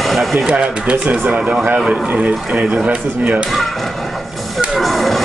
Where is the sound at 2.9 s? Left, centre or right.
Right.